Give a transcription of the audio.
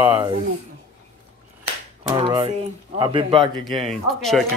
All right. I'll be back again checking.